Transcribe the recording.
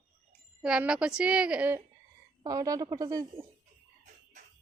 রান্না করছি, টমেটো ফোটাতে।